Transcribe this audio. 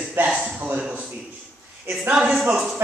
Best political speech. It's not his most